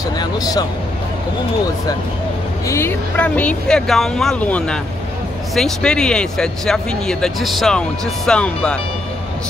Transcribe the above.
Né, no chão, como musa. E para mim pegar uma aluna sem experiência de avenida, de chão, de samba,